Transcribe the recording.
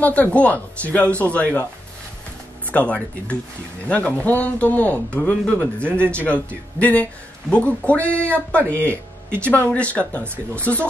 また5話の違う素材が使われてるっていうね。なんかもうほんともう部分部分で全然違うっていう。でね、僕これやっぱり一番嬉しかったんですけど、裾。